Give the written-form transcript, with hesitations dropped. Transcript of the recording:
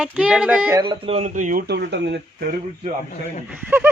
ഇതെല്ലാം കേരളത്തിൽ വന്നിട്ട് യൂട്യൂബിലിട്ട് നിന്നെ തെറി വിളിച്ച് അഭിഷേകം ചെയ്യും.